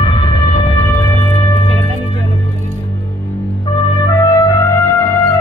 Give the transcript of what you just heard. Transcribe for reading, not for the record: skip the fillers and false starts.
(no speech)